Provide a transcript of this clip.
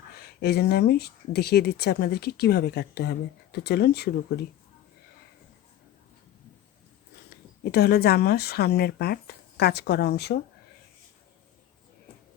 এই জন্য আমি দেখিয়ে দিচ্ছি আপনাদেরকে কিভাবে কাটতে হবে। তো চলুন শুরু করি। এটা হলো জামার সামনের পাট, কাজ করা অংশ।